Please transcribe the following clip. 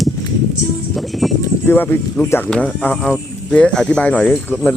พี่ว่าพี่รู้จักอยู่นะเอาเจ๊อธิบายหน่อยดิมัน